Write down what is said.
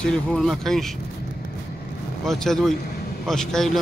التليفون ما كاينش، وتدوي واش كاين.